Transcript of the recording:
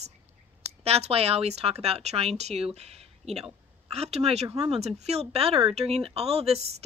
That's why I always talk about trying to, optimize your hormones and feel better during all of this.